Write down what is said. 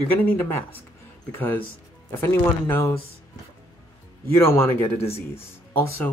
You're gonna need a mask because if anyone knows, you don't want to get a disease. Also,